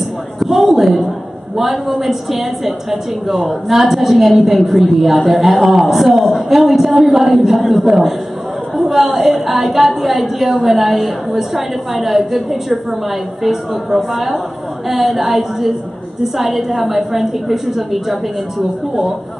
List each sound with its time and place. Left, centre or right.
0.5 s a woman's voice: centre
7.8 s a woman's voice: centre